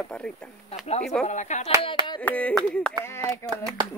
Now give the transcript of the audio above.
Chaparrita. Aplauso para la Cata. Ay, qué bueno.